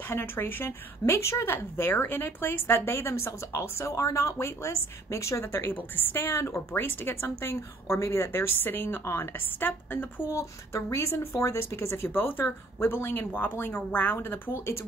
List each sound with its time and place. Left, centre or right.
0.1 s a woman's voice: left
10.3 s a woman's voice: left